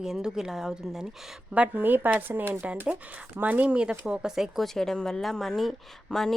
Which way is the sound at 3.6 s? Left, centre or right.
Right.